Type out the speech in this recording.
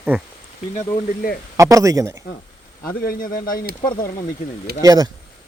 പിന്നെ അതുകൊണ്ടില്ലേ അപ്പുറത്ത് നിൽക്കുന്നത്. അത് കഴിഞ്ഞ് വേണ്ട അതിന് ഇപ്പുറത്ത് ഒരെണ്ണം നിൽക്കുന്നില്ലേ? ഏത്?